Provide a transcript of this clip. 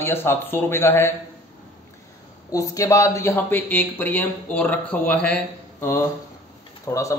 दिया, 700 रुपये का है। उसके बाद यहाँ पे एक प्रीएम्प और रखा हुआ है, थोड़ा सा।